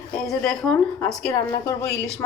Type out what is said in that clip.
এই যে দেখুন, আজকে রান্না করব ইলিশ।